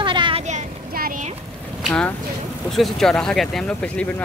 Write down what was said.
जा रहे हैं। हाँ, उसको चौराहा कहते हैं हम लोग। पिछली बार।